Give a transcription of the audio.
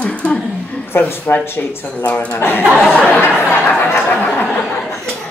From spreadsheets from Lauren and.